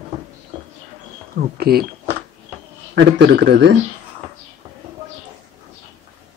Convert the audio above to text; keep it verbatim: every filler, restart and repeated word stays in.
Okay, அடுத்து இருக்கிறது.